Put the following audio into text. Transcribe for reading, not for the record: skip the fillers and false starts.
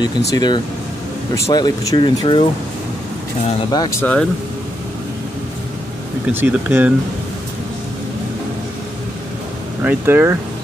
You can see they're slightly protruding through. And on the back side, you can see the pin right there.